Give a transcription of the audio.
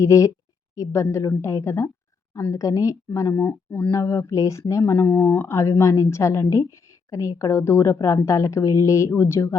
ఇదే ఇబ్బందులు ఉంటాయి కదా. అందుకని మనము ఉన్న ప్లేస్నే మనము అభిమానించాలండి. కానీ ఎక్కడో దూర ప్రాంతాలకు వెళ్ళి ఉద్యోగాలు.